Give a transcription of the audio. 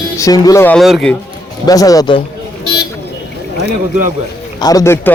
শিংগুলো ভালো আর কি। বেচা কত? আরো দেখতে।